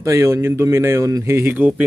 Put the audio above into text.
Na yun, yung dumi na yun, hihigupin.